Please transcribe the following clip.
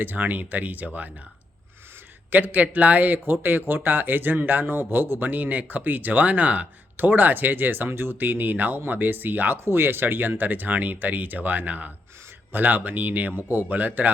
જાણી તરી જવાના. કેટલાએ ખોટે ખોટા એજન્ડાનો ભોગ બનીને ખપી જવાના. થોડા છે જે સમજૂતીની નાવમાં બેસી આખું એ ષડયંત્ર જાણી તરી જવાના. ભલા બનીને મૂકો બળતરા.